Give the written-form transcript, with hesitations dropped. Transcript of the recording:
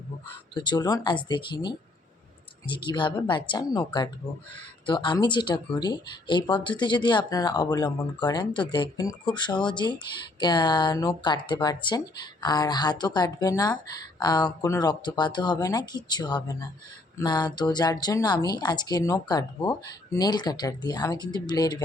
তো চলুন আজ দেখে নিই যে কীভাবে বাচ্চার নখ কাটবো। তো আমি যেটা করি, এই পদ্ধতি যদি আপনারা অবলম্বন করেন তো দেখবেন খুব সহজেই নখ কাটতে পারছেন, আর হাতও কাটবে না, কোনো রক্তপাতও হবে না, কিচ্ছু হবে না। তো যার জন্য আমি আজকে নখ কাটবো নেল কাটার দিয়ে। আমি কিন্তু ব্লেড।